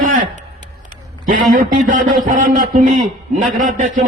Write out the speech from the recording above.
आहे की UT Jadhav सरांना तुम्ही नगराध्यक्ष.